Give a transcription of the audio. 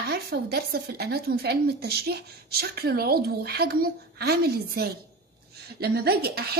عارفه ودارسه في ال anatomy في علم التشريح شكل العضو وحجمه عامل إزاي. لما باجي أحل.